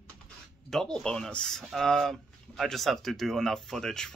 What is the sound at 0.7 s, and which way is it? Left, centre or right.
Speech, centre.